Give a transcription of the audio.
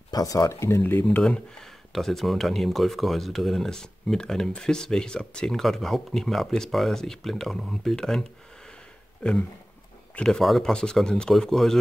Passat-Innenleben drin, das jetzt momentan hier im Golfgehäuse drinnen ist. Mit einem FIS, welches ab 10 Grad überhaupt nicht mehr ablesbar ist. Ich blende auch noch ein Bild ein. Zu der Frage, passt das Ganze ins Golfgehäuse?